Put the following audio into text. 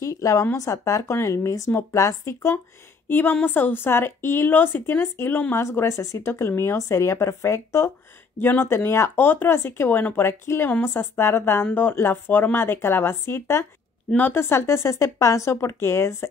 La vamos a atar con el mismo plástico y vamos a usar hilo. Si tienes hilo más gruesecito que el mío sería perfecto. Yo no tenía otro, así que bueno, por aquí le vamos a estar dando la forma de calabacita. No te saltes este paso porque es